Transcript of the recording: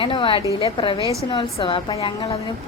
അംഗനവാടിയിലെ പ്രവേശനോത്സവം. അപ്പം ഞങ്ങളതിന്.